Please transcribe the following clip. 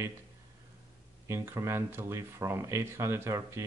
incrementally from 800 RPM.